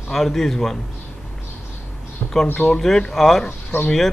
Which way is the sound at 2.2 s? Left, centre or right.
Left.